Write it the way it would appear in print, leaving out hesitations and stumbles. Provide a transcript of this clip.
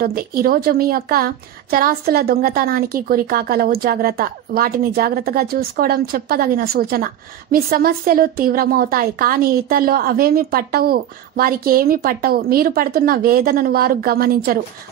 ఉంటుంది. ఈరోజు మీ యొక్క చరాస్తుల దొంగతనానికి గురి కాగలవు, జాగ్రత్త. వాటిని జాగ్రత్తగా చూసుకోవడం చెప్పదగిన సూచన. మీ సమస్యలు తీవ్రమవుతాయి, కానీ ఇతరులు అవేమి పట్టవు, వారికి ఏమి పట్టవు. మీరు పడుతున్న వేదనను వారు గమనించరు.